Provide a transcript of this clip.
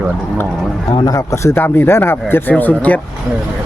ลูกน้องมัน เอานะครับ ก็ซื้อตามนี้เด้อนะครับ 7007 เออ